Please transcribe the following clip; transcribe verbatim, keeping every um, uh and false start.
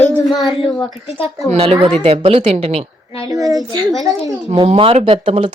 ఐదు మార్లు ఒకటి తక్కువ. నలువది దెబ్బలు తింటిని. నలువది దెబ్బలు తింటిని. ముమ్మారు బెత్తములతో.